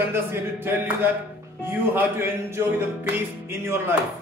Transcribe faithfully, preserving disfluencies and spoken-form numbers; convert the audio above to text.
Sent us here to tell you that you have to enjoy the peace in your life.